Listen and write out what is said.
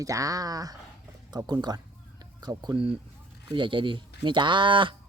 จ๋า ขอบคุณก่อน ขอบคุณผู้ใหญ่ใจดีแม่จ๋า